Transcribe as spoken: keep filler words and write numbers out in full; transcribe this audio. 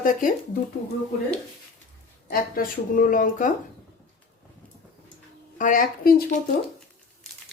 তাকে দু টুকরো করে একটা শুকনো লঙ্কা আর এক পিঞ্চ মতো।